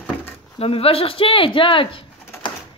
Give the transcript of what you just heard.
Non mais va chercher, Jack.